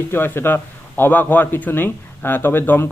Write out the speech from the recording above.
হয় সেটা অবাক হওয়ার কিছু নেই। তবে।